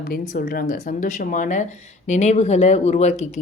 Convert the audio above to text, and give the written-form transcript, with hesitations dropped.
அப்படின்னு சொல்கிறாங்க. சந்தோஷமான நினைவுகளை உருவாக்கிக்கிங்க.